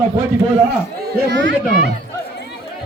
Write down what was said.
போட்டி போதா? ஏ முடிக்கட்டானா?